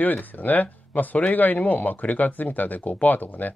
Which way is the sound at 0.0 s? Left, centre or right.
Left.